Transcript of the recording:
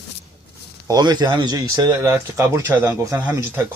آقا مهدی، همینجا ایکس رد که قبول کردن، گفتن همینجا.